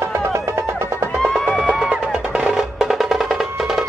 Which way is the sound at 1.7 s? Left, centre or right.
Centre.